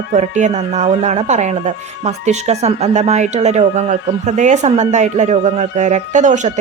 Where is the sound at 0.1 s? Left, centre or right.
Right.